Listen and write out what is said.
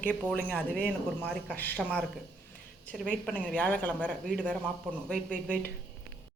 போகலைங்க. அதுவே எனக்கு ஒரு மாதிரி கஷ்டமாக இருக்குது. சரி, வெயிட் பண்ணுங்க. வியாழக்கிழமை வேறு, வீடு வேறு மாப் பண்ணணும். Wait wait wait.